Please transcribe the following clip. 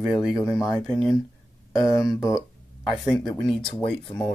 Really good in my opinion. But I think that we need to wait for more.